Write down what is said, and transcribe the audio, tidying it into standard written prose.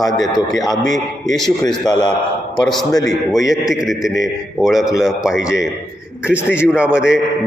देतो की आम्ही येशू ख्रिस्ताला पर्सनली, वैयक्तिक रीतीने ओळखलं पाहिजे. ख्रिस्ती जीवनामध्ये.